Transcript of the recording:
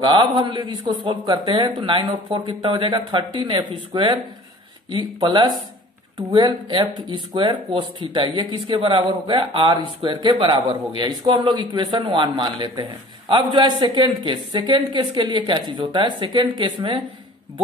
अब हम लोग इसको सॉल्व करते हैं तो 9 और 4 कितना हो जाएगा, 13 F square plus 12 F square cos theta, ये किसके बराबर हो गया, are square के बराबर हो गया। इसको हम लोग इक्वेशन 1 मान लेते हैं। अब जो है second case, second case के लिए क्या चीज होता है, सेकेंड केस में।